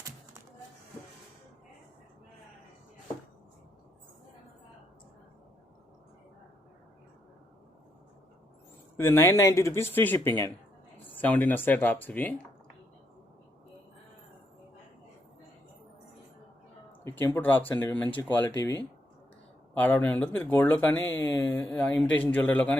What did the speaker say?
ఇది 990 rupees free shipping అండి. 17 వస్తాయి డ్రాప్స్ ఇవి. ఈ కెంపు డ్రాప్స్ అండి, ఇవి మంచి క్వాలిటీవి, పాడవడం ఉండదు. మీరు గోల్డ్లో కానీ ఇమిటేషన్ జ్యువెలరీలో కానీ.